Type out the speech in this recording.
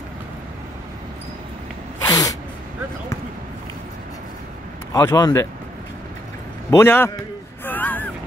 아, 좋았는데. 뭐냐?